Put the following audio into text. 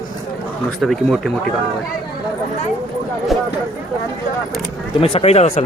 मस्तपैकी मोठी मोठी कालवा आहे. तुम्ही सकाळी जात असाल.